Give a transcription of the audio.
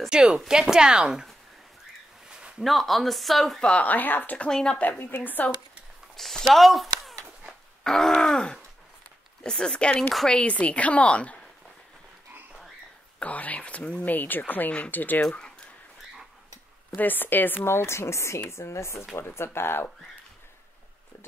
Shoo, get down. Not on the sofa. I have to clean up everything so... This is getting crazy. Come on. God, I have some major cleaning to do. This is molting season. This is what it's about.